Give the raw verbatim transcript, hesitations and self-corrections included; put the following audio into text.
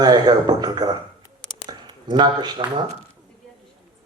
நாயக போட்டிருக்கிறார். என்ன கிருஷ்ணமா?